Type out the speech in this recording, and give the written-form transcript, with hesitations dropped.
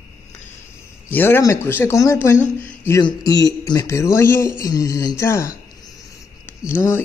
Y ahora me crucé con él, pues, ¿no? Y me esperó ahí en la entrada, ¿no?